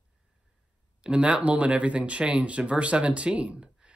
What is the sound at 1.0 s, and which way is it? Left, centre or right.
Speech, right.